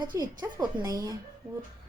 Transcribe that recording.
इच्छाच होत नाही आहे.